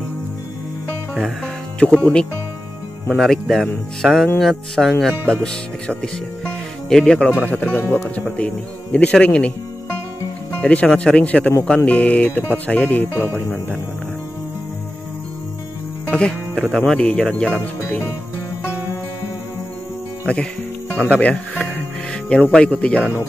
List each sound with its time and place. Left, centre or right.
1.1 s speech: centre
3.1 s speech: centre
6.4 s music: centre
7.4 s speech: left
10.6 s speech: centre
16.1 s speech: centre
17.8 s music: left
20.3 s speech: centre